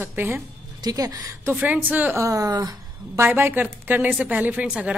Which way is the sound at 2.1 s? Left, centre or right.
Right.